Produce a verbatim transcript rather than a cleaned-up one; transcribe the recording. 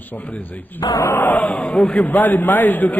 Só presente. Porque vale mais do que